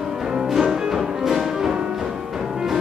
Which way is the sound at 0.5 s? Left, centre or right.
Centre.